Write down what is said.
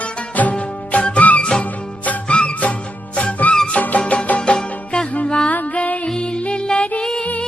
कहवा गईल लरी।